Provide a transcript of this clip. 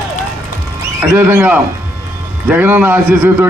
అదేవిధంగా జగనన్న ఆశీస్సులతో.